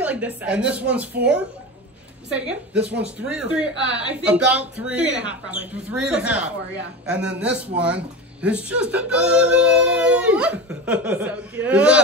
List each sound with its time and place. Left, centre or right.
0.0 s speech: centre
2.3 s speech: centre